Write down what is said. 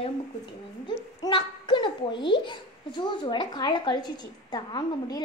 எறும்பு குட்டி வந்து நக்குன்னு போய் ஜூசுவோட காலை கழிச்சிச்சு. தாங்க முடியல.